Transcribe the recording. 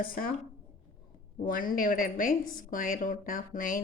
Of 1 divided by square root of 9.